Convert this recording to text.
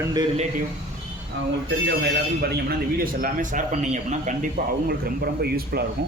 Friend, relative, உங்களுக்கு தெரிஞ்சவங்க எல்லாத்துக்கும் பார்த்தீங்க அப்படின்னா இந்த வீடியோஸ் எல்லாமே ஷேர் பண்ணீங்க அப்படின்னா கண்டிப்பாக அவங்களுக்கு ரொம்ப ரொம்ப யூஸ்ஃபுல்லாக இருக்கும்.